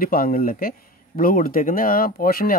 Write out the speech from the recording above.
ഭാഗങ്ങളിലൊക്കെ ബ്ലൂ കൊടുത്തേക്കുന്ന ആ പോർഷനെ.